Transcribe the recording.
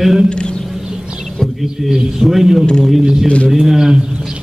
Porque este sueño, como bien decía Lorena,